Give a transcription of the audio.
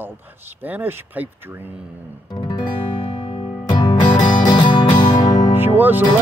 Spanish Pipedream. She was a